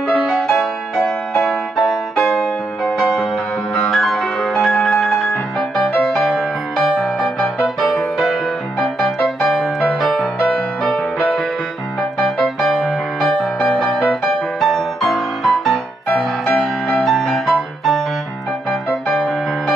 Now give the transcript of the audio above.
(no speech)